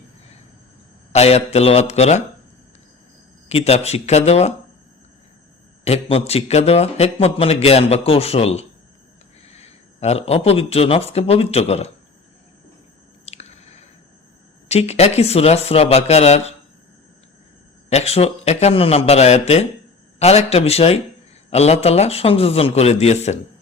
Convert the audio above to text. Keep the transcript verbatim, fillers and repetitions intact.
আয়াত তেলাওয়াত করা, কিতাব শিক্ষা দেওয়া, হেকমত শিক্ষা দেওয়া। হেকমত মানে জ্ঞান বা কৌশল, আর অপবিত্র নফসকে পবিত্র করা। ঠিক একই সূরা, সূরা বাকারার একশো একান্ন নাম্বার আয়াতে আর একটা বিষয় আল্লাহ তাআলা সংযোজন করে দিয়েছেন।